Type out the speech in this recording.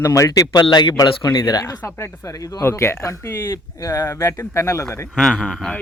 Multiple ಆಗಿ ಬಳಸ್ಕೊಂಡಿದ್ದೀರಾ. ಇದು separate sir, ಇದು 20 ವ್ಯಾಟಿನ ಪ್ಯಾನಲ್ ಅದ ರೀ. ಹಾಂ ಹಾಂ ಹಾಂ.